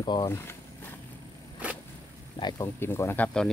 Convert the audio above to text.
ก่อน ได้ของกินก่อนนะครับ ตอนนี้